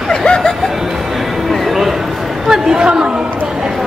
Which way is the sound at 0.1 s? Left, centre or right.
Centre.